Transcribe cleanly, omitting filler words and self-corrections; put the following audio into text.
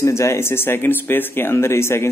में जाए, इसे सेकंड स्पेस के अंदर ही सेकंड।